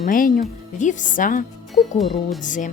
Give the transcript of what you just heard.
Ячменю, вівса, кукурудзи.